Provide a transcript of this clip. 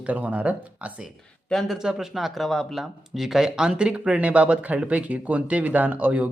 उत्तर होणार असेल. त्यानंतरचा प्रश्न 11वा आपला, जी काही आंतरिक प्रेरणेबाबत खालीलपैकी कोणते विधान अयोग्य?